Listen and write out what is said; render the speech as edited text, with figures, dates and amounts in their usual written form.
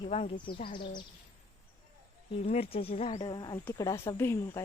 ही वांग्याची झाडं, ही मिरच्याची झाडं आणि तिकडं असा भुईमुग आहे.